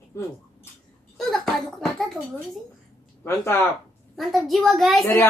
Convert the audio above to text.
Itu udah kaduk rata atau belum sih? Mantap. Mantap jiwa guys. Dari